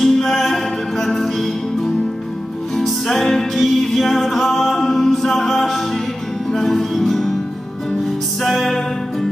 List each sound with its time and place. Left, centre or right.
0.0 s music: centre